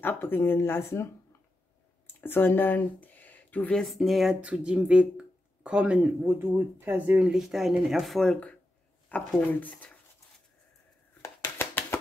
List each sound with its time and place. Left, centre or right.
0.0 s speech: left
2.2 s speech: left
3.7 s speech: centre
4.4 s speech: centre
6.2 s speech: right
7.2 s speech: centre
9.1 s speech: centre
11.2 s a sound: left